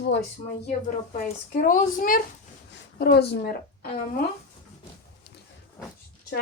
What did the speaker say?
Восьмий європейський розмір. Розмір М.